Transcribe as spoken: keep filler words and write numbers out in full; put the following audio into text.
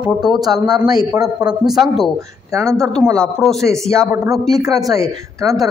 Photo चालणार नाही, परत परत मी सांगतो. त्यानंतर तुम्हाला प्रोसेस या बटनवर क्लिक करायचं आहे. त्यानंतर.